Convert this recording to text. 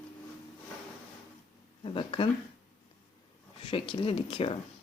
Bakın şu şekilde dikiyorum.